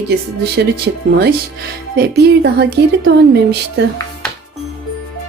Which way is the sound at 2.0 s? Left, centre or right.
Right.